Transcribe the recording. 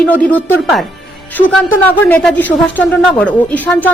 নদীর উত্তর পার, সুকান্তনগর, নেতাজি সুভাষচন্দ্র নগর ও ঈশান।